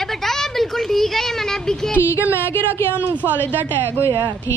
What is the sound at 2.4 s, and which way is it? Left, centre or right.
Speech, left.